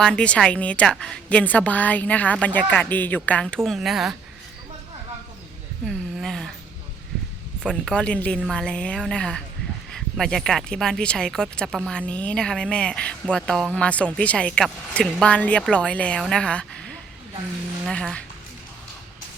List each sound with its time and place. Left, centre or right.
0.0 s a woman's voice: centre
3.4 s speech: centre
6.2 s a sound: centre
7.6 s speech: centre